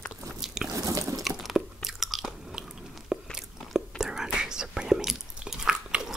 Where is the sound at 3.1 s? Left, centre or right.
Centre.